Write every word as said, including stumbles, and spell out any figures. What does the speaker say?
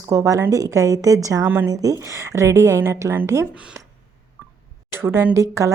కోవాలండి. ఇక అయితే జామ్ అనేది రెడీ అయినట్లండి. చూడండి, కలర్.